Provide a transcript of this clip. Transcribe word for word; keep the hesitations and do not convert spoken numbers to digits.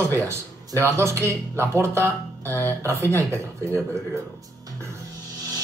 Días. Lewandowski, Laporta, eh, Raphinha y Pedri. Raphinha y Pedri, claro.